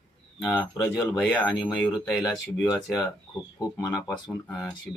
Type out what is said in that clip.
प्रज्वल भैया आणि मयुरताईला शुभविवाहाच्या खूप खूप मनापासून शुभेच्छा.